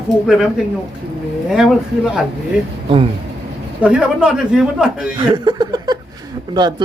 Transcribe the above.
ผูกเลยแหม มันจั่งยกขึ้นแหม มันคือละอันนี้ ตอนที่เรามันนอนจังซี่ มันนอนจังซี่ มันนอน